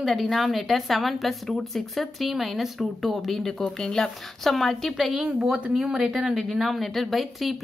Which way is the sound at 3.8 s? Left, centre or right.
Centre.